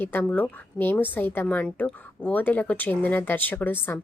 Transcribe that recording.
హితంలో మేము సైతం అంటూ ఓదెలకు చెందిన దర్శకుడు.